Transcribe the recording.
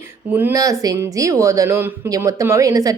குன்னா செஞ்சு ஓதணும். இங்கே மொத்தமாகவே என்ன?